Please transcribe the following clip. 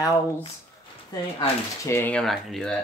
Owls thing. I'm just kidding, I'm not gonna do that.